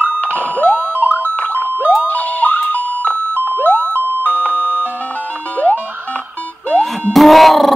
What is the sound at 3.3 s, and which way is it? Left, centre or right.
Music, right.